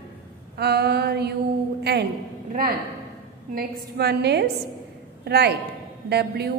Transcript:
R-U-N, run. Next one is write. W.